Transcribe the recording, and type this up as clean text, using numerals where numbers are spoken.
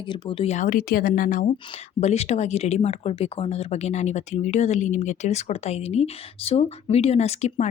ಆಗಿರ್ಬೋದು, ಯಾವ ರೀತಿ ಅದನ್ನು ನಾವು ಬಲಿಷ್ಠವಾಗಿ ರೆಡಿ ಮಾಡ್ಕೊಳ್ಬೇಕು ಅನ್ನೋದ್ರ ಬಗ್ಗೆ ನಾನು ಇವತ್ತಿನ ವಿಡಿಯೋದಲ್ಲಿ ನಿಮಗೆ ತಿಳಿಸ್ಕೊಡ್ತಾ ಇದ್ದೀನಿ. ಸೊ ವಿಡಿಯೋನ ಸ್ಕಿಪ್.